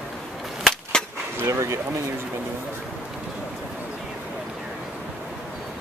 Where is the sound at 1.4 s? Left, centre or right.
Right.